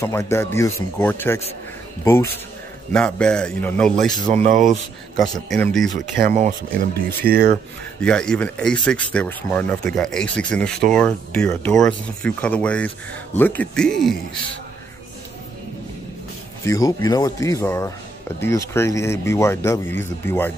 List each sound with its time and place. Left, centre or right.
0.0 s speech: centre
2.9 s speech: centre
4.3 s speech: right
5.5 s speech: centre
5.9 s speech: right
8.0 s speech: centre
16.6 s speech: centre